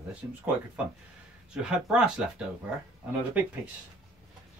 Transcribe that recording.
This, and it was quite good fun. So I had brass left over, and I had a big piece.